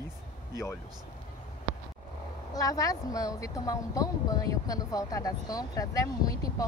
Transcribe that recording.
E olhos. Lavar as mãos e tomar um bom banho quando voltar das compras é muito importante.